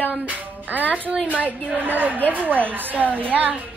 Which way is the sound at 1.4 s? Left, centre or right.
Right.